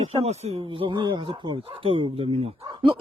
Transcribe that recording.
Якщо у вас загниє газопровід, хто його буде міняти? Ну,